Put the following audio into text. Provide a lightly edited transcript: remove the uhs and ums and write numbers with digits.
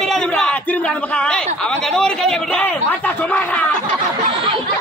திரும்புடா அந்த பக்கம். அவங்க ஏதோ ஒரு கதையை விடுறா. மாத்தா சும்மாடா.